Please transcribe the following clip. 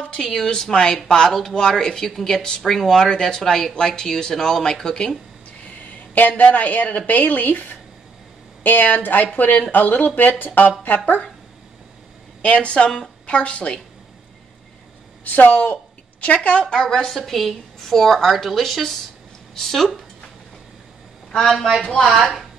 To use my bottled water. If you can get spring water, that's what I like to use in all of my cooking. And then I added a bay leaf, and I put in a little bit of pepper and some parsley. So check out our recipe for our delicious soup on my blog.